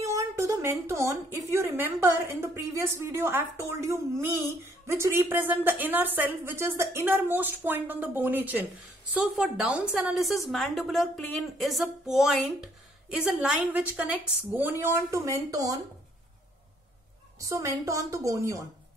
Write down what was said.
On to the menton, if you remember in the previous video, I've told you me, which represent the inner self, which is the innermost point on the bony chin. So for Downs analysis, mandibular plane is a point, is a line which connects gonion to menton. So menton to gonion.